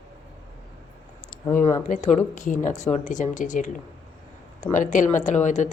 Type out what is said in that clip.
હવે એમાં આપણે થોડુંક ઘી નાખશું, અડધી ચમચી જેટલું. તમારે તેલમાં તળવા હોય તો.